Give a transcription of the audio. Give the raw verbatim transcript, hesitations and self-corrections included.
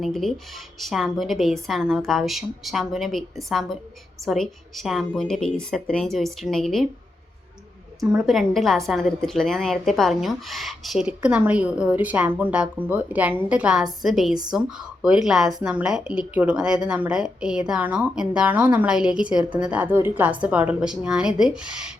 ഷാമ്പുവിന്റെ ബേസാണ് നമുക്ക് ആവശ്യം. ഷാമ്പുവിന്റെ shampoo sorry ഷാമ്പുവിന്റെ base എത്രയെന്ന് ചോദിച്ചിട്ടുണ്ടെങ്കിൽ നമ്മളിപ്പോൾ രണ്ട് ഗ്ലാസ്സാണ് ഇത് എടുത്തിട്ടുള്ളത്. ഞാൻ നേരത്തെ പറഞ്ഞു, ശരിക്കും നമ്മൾ ഒരു ഷാമ്പു ഉണ്ടാക്കുമ്പോൾ രണ്ട് ഗ്ലാസ് ബേസും ഒരു ഗ്ലാസ് നമ്മളെ ലിക്വിഡും, അതായത് നമ്മുടെ ഏതാണോ എന്താണോ നമ്മൾ അതിലേക്ക് ചേർത്തുന്നത് അത് ഒരു ഗ്ലാസ് പാടുള്ളൂ. പക്ഷെ ഞാനിത്